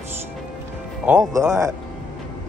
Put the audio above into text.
All that.